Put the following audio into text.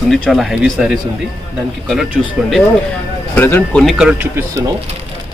ఉంది, చాలా హెవీ శారీస్ ఉంది. దానికి కలర్ చూసుకోండి. ప్రజెంట్ కొన్ని కలర్ చూపిస్తున్నాం.